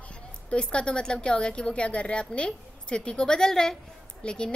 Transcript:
तो इसका तो मतलब क्या हो गया कि वो क्या कर रहा है, अपने स्थिति को बदल रहा है। लेकिन।